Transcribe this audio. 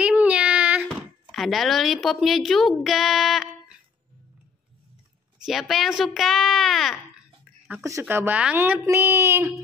Krimnya, ada lollipopnya juga. Siapa yang suka? Aku suka banget nih.